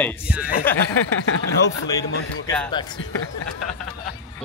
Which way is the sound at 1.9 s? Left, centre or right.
Left.